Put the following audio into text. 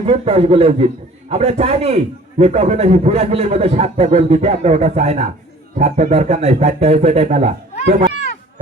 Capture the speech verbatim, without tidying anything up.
জিত, দশ গোলের জিত। আমরা চাইনি যে কখনো ফিরাকিলের মধ্যে সাতটা গোল দিতে, আমরা ওটা চাই না। সাতটা দরকার নাই, চারটা হয়েছে, এটাই মেলা। কেউ।